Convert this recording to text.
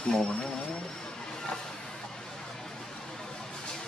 មកណា។